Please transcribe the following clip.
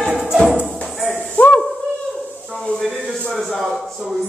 Hey. Woo! So they didn't just let us out, so we.